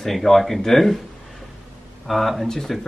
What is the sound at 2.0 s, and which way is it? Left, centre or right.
Speech, centre.